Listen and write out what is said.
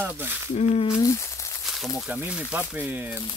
Pues. Como que a mí mi papi.